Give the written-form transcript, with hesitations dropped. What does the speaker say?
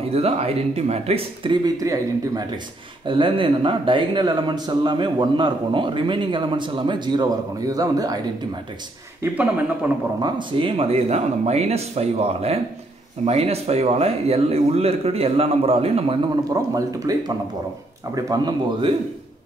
இதுதான் identity matrix, 3 by 3 identity matrix. அதுலேருந்து என்னென்னா டயகனல் எலமெண்ட்ஸ் எல்லாமே ஒன்றா இருக்கணும், ரிமைனிங் எலமெண்ட்ஸ் எல்லாமே ஜீரோவாக இருக்கணும். இதுதான் வந்து ஐடென்டிட்டி மேட்ரிக்ஸ். இப்போ நம்ம என்ன பண்ண போகிறோம்னா சேம் அதே தான், அந்த -5ஆல் உள்ளே இருக்கிற எல்லா நம்பராலையும் நம்ம என்ன பண்ண போகிறோம், மல்டிப்ளை பண்ண போகிறோம். அப்படி பண்ணும்போது